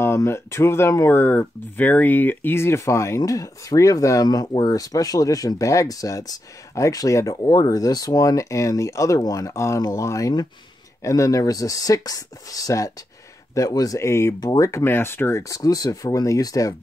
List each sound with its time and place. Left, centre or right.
0.0 s speech: left